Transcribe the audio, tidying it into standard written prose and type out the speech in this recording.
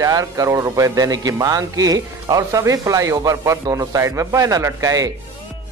करोड़ रुपए देने की मांग की और सभी फ्लाईओवर पर दोनों साइड में बैनर लटकाए।